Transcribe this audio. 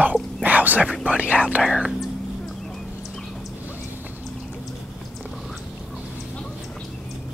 Oh, how's everybody out there?